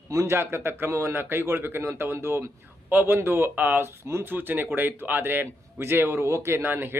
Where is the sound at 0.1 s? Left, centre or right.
Right.